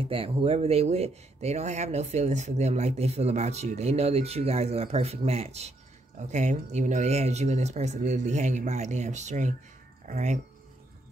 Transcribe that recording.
That. Whoever they with, they don't have no feelings for them like they feel about you. They know that you guys are a perfect match, okay? Even though they had you and this person literally hanging by a damn string, all right?